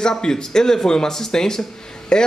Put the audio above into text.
Apitos, ele levou uma assistência.